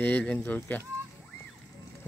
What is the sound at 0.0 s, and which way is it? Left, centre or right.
Speech, centre.